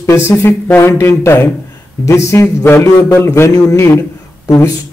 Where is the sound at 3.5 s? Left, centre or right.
Left.